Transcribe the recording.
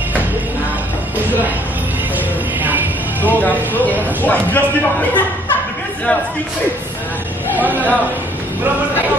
Oh, glass di ba?